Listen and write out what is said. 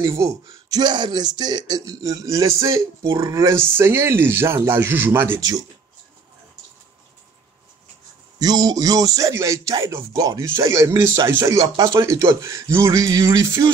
Niveau. Tu es resté laissé pour renseigner les gens le jugement de Dieu. You said you are a child of God. You said you are a minister. You said you are pastor in a church. You refuse.